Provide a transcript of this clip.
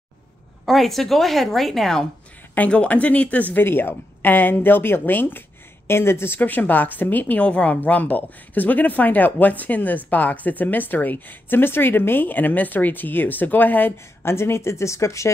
All right, so go ahead right now and go underneath this video, and there'll be a link in the description box to meet me over on Rumble, because we're going to find out what's in this box. It's a mystery. It's a mystery to me and a mystery to you. So go ahead underneath the description.